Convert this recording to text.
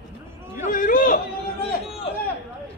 2루 2루.